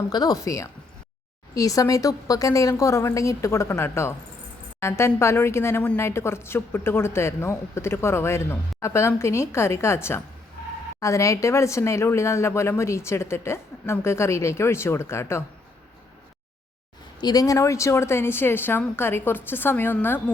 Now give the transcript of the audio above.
നമുക്കത് ഓഫ് ചെയ്യാം. ഈ സമയത്ത് ഉപ്പൊക്കെ എന്തെങ്കിലും കുറവുണ്ടെങ്കിൽ ഇട്ട് കൊടുക്കണം കേട്ടോ. ഞാൻ തേൻപാൽ ഒഴിക്കുന്നതിന് മുന്നായിട്ട് കുറച്ച് ഉപ്പിട്ട് കൊടുത്തായിരുന്നു, ഉപ്പിത്തിരി കുറവായിരുന്നു. അപ്പോൾ നമുക്കിനി കറി കാച്ചാം. അതിനായിട്ട് വെളിച്ചെണ്ണയിൽ ഉള്ളി നല്ലപോലെ മൊരിയിച്ചെടുത്തിട്ട് നമുക്ക് കറിയിലേക്ക് ഒഴിച്ചു കൊടുക്കാം കേട്ടോ. ഇതിങ്ങനെ ഒഴിച്ചു കൊടുത്തതിന് ശേഷം കറി കുറച്ച് സമയം ഒന്ന്